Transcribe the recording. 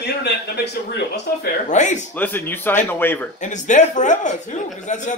The internet, that makes it real. That's not fair. Right? Listen, you signed the waiver. And it's there forever, too, because that's how